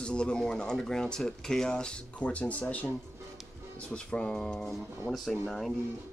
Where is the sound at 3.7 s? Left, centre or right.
Left.